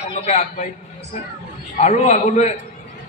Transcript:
আপোনালোকে আগবাঢ়ি আছে আৰু আগলৈ।